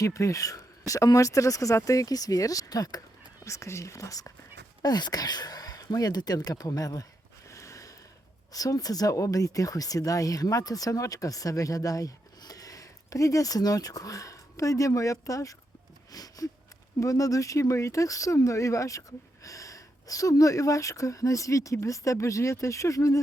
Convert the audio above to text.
І пишу. А можете розказати якийсь вірш? Так. Розкажіть, будь ласка. Але скажу, моя дитинка померла. Сонце за обрій тихо сідає, мати синочка все виглядає. Прийди, синочку, прийди, моя пташко, бо на душі моїй так сумно і важко. Сумно і важко на світі без тебе жити. Що ж мене